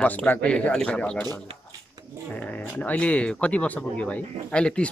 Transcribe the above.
बस पार्कदेखि अलिकति अगाडि। ए, अनि अहिले कति वर्ष पुग्यो भाइ? अहिले 30।